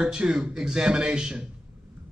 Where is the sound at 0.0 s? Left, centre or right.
Centre.